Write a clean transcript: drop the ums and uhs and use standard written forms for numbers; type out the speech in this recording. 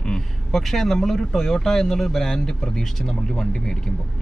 പക്ഷേ നമ്മളൊരു ടൊയോട്ട എന്നുള്ളൊരു ബ്രാൻഡ് പ്രതീക്ഷിച്ച് നമ്മളൊരു വണ്ടി മേടിക്കുമ്പോൾ